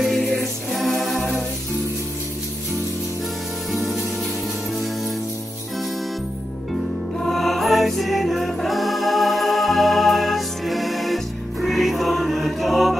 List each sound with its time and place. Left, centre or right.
0.0 s music: centre
3.7 s music: centre
7.2 s music: centre